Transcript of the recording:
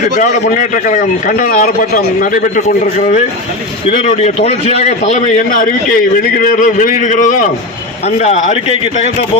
திராவிட முன்னேற்ற கழகம் கண்டன ஆர்ப்பாட்டம் நடைபெற்றுக் கொண்டிருக்கிறது. இதனுடைய தொடர்ச்சியாக தலைமை என்ன அறிவிக்கை வெளியிடுகிறதோ அந்த அறிக்கைக்கு தகுந்த.